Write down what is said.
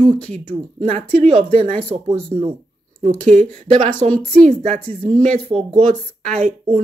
Kidu. Now three of them I suppose know. Okay, there are some things that is meant for God's eye only.